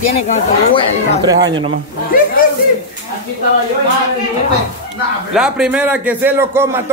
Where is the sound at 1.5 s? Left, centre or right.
Centre.